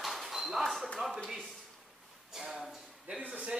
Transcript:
Last but not the least, there is a saying.